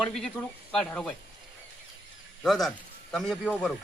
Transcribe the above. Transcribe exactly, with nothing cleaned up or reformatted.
પણ બીજું થોડું કાઢ હારો ભાઈ. જો તાન તમે એ પીવો પરું.